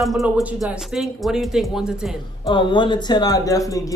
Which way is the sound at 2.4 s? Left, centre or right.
Left.